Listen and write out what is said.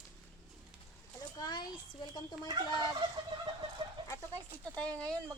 Hello guys, welcome to my vlog. Ato guys, dito tayo ngayon.